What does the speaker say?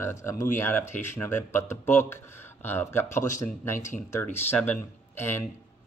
A movie adaptation of it, but the book got published in 1937, and